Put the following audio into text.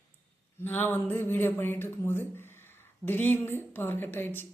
நான் வந்து வீடியோ பண்ணிகிட்டு இருக்கும்போது திடீர்னு பவர் கட் ஆகிடுச்சு.